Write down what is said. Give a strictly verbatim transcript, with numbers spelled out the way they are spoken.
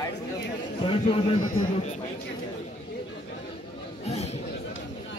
Side से हो जाए बच्चे।